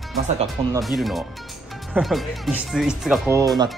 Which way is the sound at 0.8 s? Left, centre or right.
Centre.